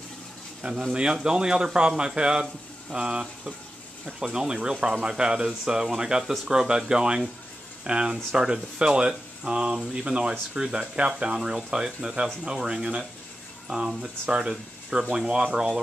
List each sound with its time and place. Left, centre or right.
0.6 s speech: right